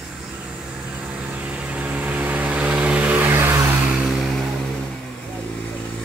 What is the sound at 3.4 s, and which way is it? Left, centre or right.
Vehicle, right.